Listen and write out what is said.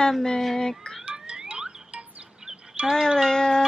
Pandemic. Hi, Leia.